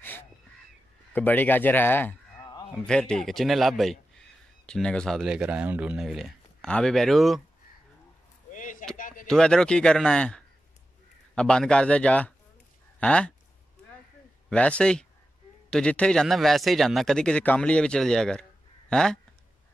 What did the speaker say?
कोई बड़ी गाजर है? फिर ठीक है। चिन्ने लाभ भाई, चिन्ने को साथ लेकर आया हूँ ढूंढने के लिए। हाँ भाई बैरू, तू इधरों की करना है? अब बंद कर दे जा। हैं वैसे ही तू जिथे भी जाना वैसे ही जाना, कभी किसी काम लिए भी चल जाया कर। हैं?